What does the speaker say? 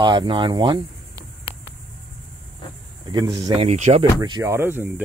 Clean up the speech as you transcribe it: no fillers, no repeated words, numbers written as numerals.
591. Again, this is Andy Chubb at Ritchey Autos in